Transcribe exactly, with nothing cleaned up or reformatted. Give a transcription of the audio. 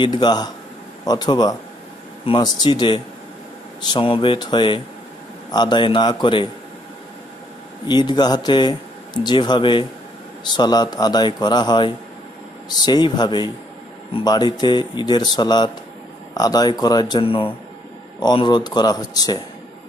ঈদগাহ অথবা মসজিদে সমবেত হয়ে আদায় না করে ঈদগাহতে যেভাবে সলাত আদায় করা হয় সেইভাবেই বাড়িতে ঈদের সলাত আদায় করার জন্য অনুরোধ করা হচ্ছে।